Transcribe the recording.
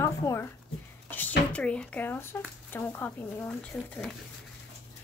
Not 4. Just do 3. Okay, Alyssa? Don't copy me. 1, 2, 3.